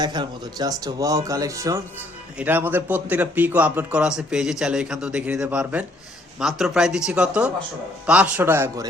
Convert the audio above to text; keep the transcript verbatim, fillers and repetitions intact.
দেখার মতো just wow collection. এটা আমাদের প্রত্যেকটা পিকও আপলোড করা আছে পেজে, চাইলে এখান থেকে দেখে নিতে পারবেন। মাত্র প্রাইস দিচ্ছি কত? পাঁচশো টাকা করে।